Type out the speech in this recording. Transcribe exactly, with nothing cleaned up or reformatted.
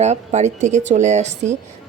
বাড়ির থেকে চলে আসছি।